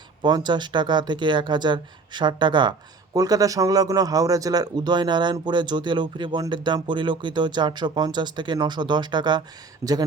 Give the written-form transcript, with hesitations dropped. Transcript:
50 টাকা থেকে 1060 টাকা। কলকাতা সংলগ্ন হাওড়া জেলার উদয়নারায়ণপুরে জ্যোতি আলু ফ্রি বন্ডের দাম পরিলক্ষিত হচ্ছে 850 থেকে 910 টাকা, যেখানে।